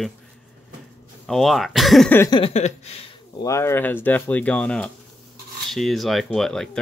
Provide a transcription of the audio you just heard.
A lot. Lyra has definitely gone up. She's like, what, like